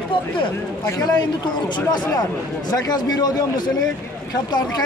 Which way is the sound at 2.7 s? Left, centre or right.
Left.